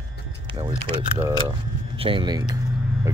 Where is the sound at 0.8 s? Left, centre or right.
Centre.